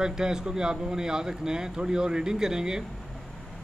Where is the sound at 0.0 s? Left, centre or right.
Centre.